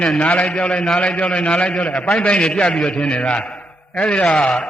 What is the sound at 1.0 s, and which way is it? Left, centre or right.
A man's voice, left.